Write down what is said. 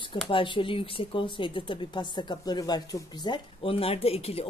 Kapağı şöyle yüksek olsaydı tabii pasta kapları var çok güzel. Onlar da ikili.